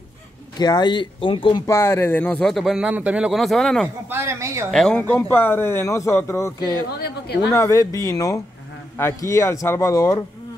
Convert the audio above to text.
Que hay un compadre de nosotros, bueno, Nano también lo conoce, ¿verdad, Nano? Es compadre mío. Es un compadre de nosotros que una vez vino aquí a El Salvador.